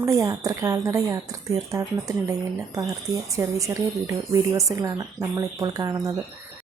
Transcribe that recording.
നമ്മുടെ യാത്ര, കാൽനട യാത്ര തീർത്ഥാടനത്തിനിടയിൽ പകർത്തിയ ചെറിയ ചെറിയ വീഡിയോസുകളാണ് നമ്മളിപ്പോൾ കാണുന്നത്.